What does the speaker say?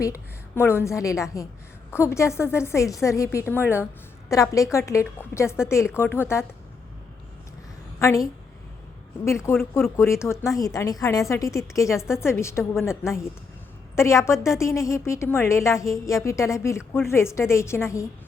पीठ मळून झालेलं आहे. खूप जास्त जर सैलसर हे पीठ मळलं तर आपले कटलेट खूप जास्त तेलकट होतात आणि बिलकुल कुरकुरीत होत नाहीत आणि खाण्यासाठी तितके जास्त चविष्ट बनत नाहीत. तर या पद्धतीने हे पीठ मळलेलं आहे. या पिठाला बिलकुल रेस्ट द्यायची नाही.